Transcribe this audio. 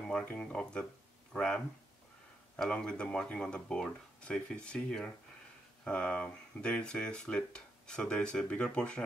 Marking of the RAM along with the marking on the board. So if you see here, there is a slit. So there is a bigger portion.